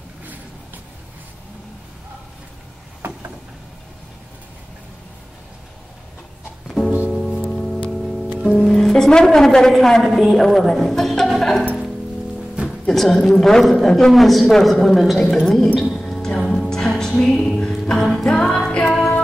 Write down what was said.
There's never been a better time to be a woman. It's a new birth, and in this birth, women take the lead. Don't touch me, I'm not your.